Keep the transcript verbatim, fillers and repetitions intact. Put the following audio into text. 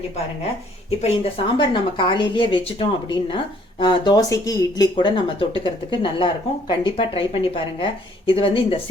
பாருங்க. இப்போ இந்த சாம்பார் நம்ம காலையிலேயே வச்சுட்டோம் அப்படின்னா தோசைக்கு இட்லி கூட நம்ம தொட்டுக்கிறதுக்கு நல்லா இருக்கும். கண்டிப்பாக ட்ரை பண்ணி பாருங்க. இது வந்து இந்த.